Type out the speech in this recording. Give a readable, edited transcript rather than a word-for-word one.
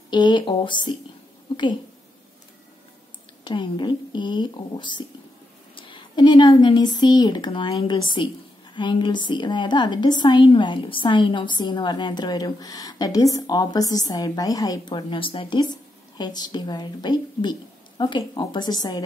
AOC. Okay, triangle AOC. ഇനി ഇതിനകത്ത് ഞാൻ ഈ സി എടുക്കുന്നു, angle C. Angle C അതായത് അതിന്റെ sine value, sine of C എന്ന് പറഞ്ഞാൽ എത്ര വരും? That is opposite side by hypotenuse, that is h divide by b. Okay, opposite side.